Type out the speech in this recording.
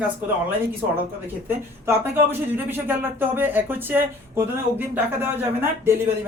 কাজ করে অনলাইনে কিছু অর্ডার করার ক্ষেত্রে। তো আপনাকে অবশ্যই দুটো বিষয় খেয়াল রাখতে হবে। এক হচ্ছে কোনো ধরনের অগ্রিম টাকা দেওয়া যাবে না ডেলিভারি।